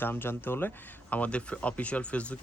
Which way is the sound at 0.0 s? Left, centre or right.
Left.